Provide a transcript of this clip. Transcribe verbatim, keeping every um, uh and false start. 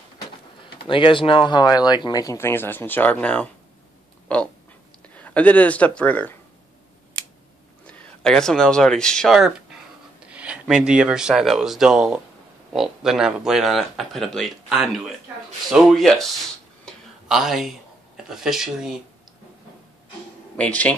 Now you guys know how I like making things nice and sharp now? Well, I did it a step further. I got something that was already sharp, made the other side that was dull. Well, didn't have a blade on it, I put a blade onto it. So yes, I have officially made shank.